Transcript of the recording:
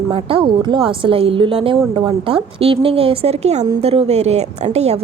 అనమాట. ఊర్లో అసలు ఇల్లులోనే ఉండవంట. ఈవినింగ్ అయ్యేసరికి అందరూ వేరే అంటే.